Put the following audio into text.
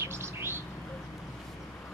(no speech)